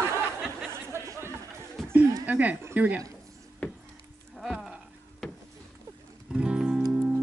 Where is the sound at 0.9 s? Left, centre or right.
Right.